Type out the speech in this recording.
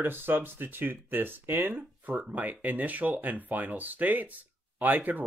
To substitute this in for my initial and final states, I could